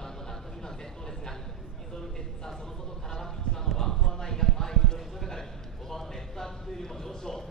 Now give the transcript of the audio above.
番のナットミマン先頭ですが、リゾルテッツァ、その外からは1番のワンフォアナインが前に取り掛かる。5番のレッドアップールも上昇。